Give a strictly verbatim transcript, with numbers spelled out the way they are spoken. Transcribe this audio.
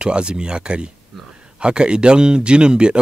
To azumi ya karye. Haka idan jinin bai.